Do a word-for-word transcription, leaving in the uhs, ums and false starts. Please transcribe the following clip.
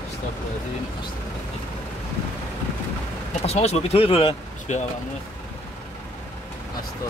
Astagfirullahaladzim, astagfirullahaladzim. Pas mau sebab video itu lah, wis biar awakmu. Astagfirullah.